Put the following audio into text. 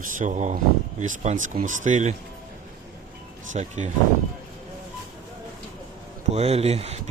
Всього в іспанському стилі. Всякі пуелі.